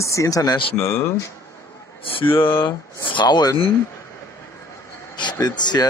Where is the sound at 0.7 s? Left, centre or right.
Left.